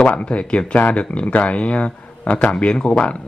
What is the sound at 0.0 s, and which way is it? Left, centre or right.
Speech, left.